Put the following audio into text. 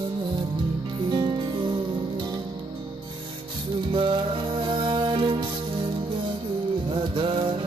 전화를 끊고 수많은 생각을 하다.